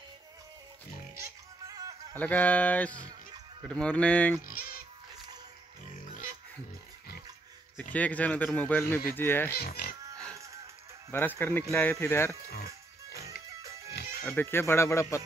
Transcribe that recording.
Hello guys, good morning. देखिए एक जन उधर मोबाइल में बिजी है, ब्रश करने के लिए आए थे इधर। और देखिए बड़ा बड़ा पत्ता।